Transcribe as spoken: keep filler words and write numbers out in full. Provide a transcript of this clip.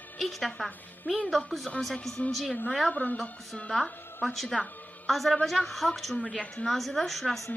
İlk dəfə min doqquz yüz on səkkizinci il noyabrın doqquzunda Bakıda Azərbaycan Xalq Cümhuriyyəti Nazirlər Şurasının.